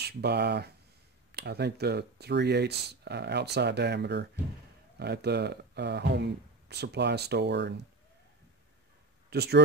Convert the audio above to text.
By I think the 3/8 outside diameter at the home supply store, and just drew